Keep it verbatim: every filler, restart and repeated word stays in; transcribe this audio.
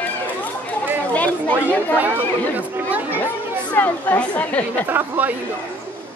Ainda travou ainda.